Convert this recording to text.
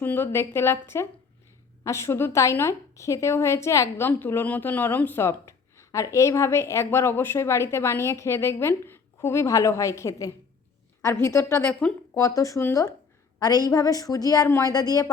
সুন্দর দেখতে লাগছে। আর শুধু তাই নয়, খেতেও হয়েছে একদম তুলোর মতো নরম সফট। আর এইভাবে একবার অবশ্যই বাড়িতে বানিয়ে খেয়ে দেখবেন, খুবই ভালো হয় খেতে। আর ভিতরটা দেখুন কত সুন্দর। আর এইভাবে সুজি আর ময়দা দিয়ে।